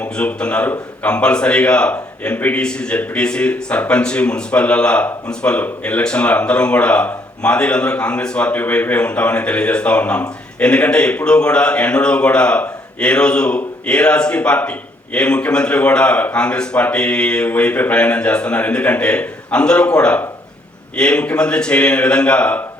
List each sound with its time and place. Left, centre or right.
0.0 s a man's voice: centre